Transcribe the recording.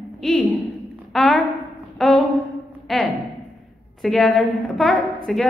E, R, O, N. Together, apart, together.